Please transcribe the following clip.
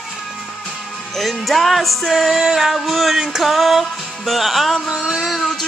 And I said I wouldn't call, but I'm a little